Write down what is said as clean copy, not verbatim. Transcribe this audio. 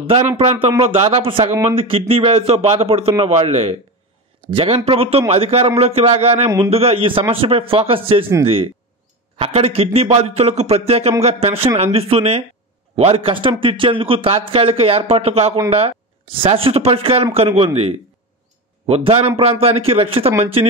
ఉద్దానం ప్రాంతంలో దాదాపు సగం మంది కిడ్నీ వ్యాధితో బాధపడుతున్న వాళ్లే. జగన్ ప్రభుత్వం అధికారంలోకి రాగానే ముందుగా ఈ సమస్యపై ఫోకస్ చేసింది. అక్కడి కిడ్నీ బాధితులకు ప్రత్యేకంగా పెన్షన్ అందిస్తూనే వారి కష్టం తీర్చేందుకు తాత్కాలిక ఏర్పాట్లు కాకుండా శాశ్వత పరిష్కారం కనుగొంది. ఉద్దానం ప్రాంతానికి రక్షిత మంచినీరు.